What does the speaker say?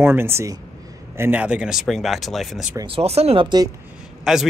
Dormancy, and now they're going to spring back to life in the spring. So I'll send an update as we